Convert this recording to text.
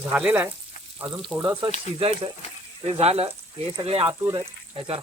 झालेलं आहे, अजून थोडंसं शिजायचं आहे. ते झालं, हे सगळे आतुर आहेत याच्यावर.